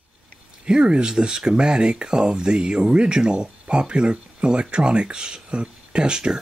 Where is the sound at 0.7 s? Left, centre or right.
Right.